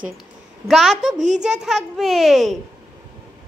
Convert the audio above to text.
গা তো ভিজে থাকবে।